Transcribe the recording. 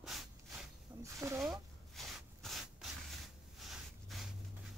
Então, misturou.